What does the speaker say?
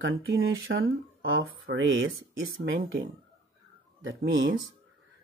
Continuation of race is maintained. That means